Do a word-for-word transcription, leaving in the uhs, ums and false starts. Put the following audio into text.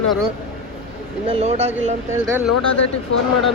ಅವರು ಇನ್ನೂ ಲೋಡ್ ಆಗಿಲ್ಲ ಅಂತ ಹೇಳಿದೆ. ಲೋಡ್ ಆದೇಟಿಗೆ ಫೋನ್ ಮಾಡೋ.